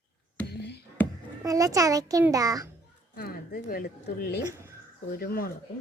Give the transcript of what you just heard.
നല്ല ചതക്കുണ്ടാ? അത് വെളുത്തുള്ളി കുരുമുളകും.